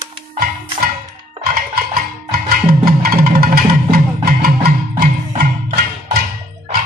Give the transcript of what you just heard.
(no speech)